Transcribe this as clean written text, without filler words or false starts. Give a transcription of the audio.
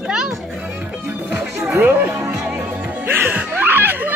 Really?